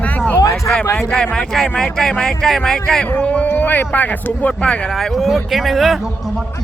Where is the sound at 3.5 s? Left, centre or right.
Left.